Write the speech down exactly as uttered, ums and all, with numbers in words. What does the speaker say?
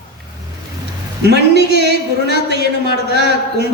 ಮಣ್ಣಿಗೆ ಗುರುನಾಥ ಏನು ಮಾಡ್ದ? ಕುಂಬ.